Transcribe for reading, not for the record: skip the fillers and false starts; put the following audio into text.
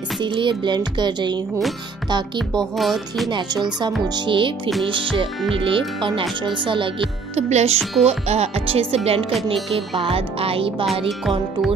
इसीलिए ब्लेंड कर रही हूँ ताकि बहुत ही नेचुरल सा मुझे फिनिश मिले और नेचुरल सा लगे। तो ब्लश को अच्छे से ब्लेंड करने के बाद आई बारी कॉन्टूर।